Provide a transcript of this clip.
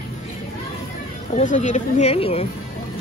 I wasn't getting it from here anyway.